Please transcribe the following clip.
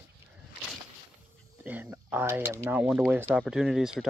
And I am not one to waste opportunities for